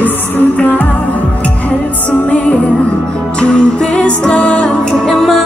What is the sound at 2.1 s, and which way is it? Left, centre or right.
Music, left.